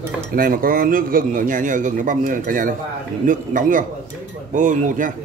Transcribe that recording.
Cái này mà có nước gừng ở nhà như là gừng nó băm như cả nhà này, nước nóng rồi, bôi ngụt nhá.